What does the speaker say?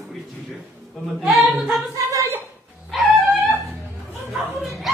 Mutamusezeranye.